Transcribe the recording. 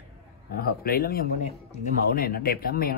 Nó hợp lý lắm nha anh em. Những cái mẫu này nó đẹp lắm men.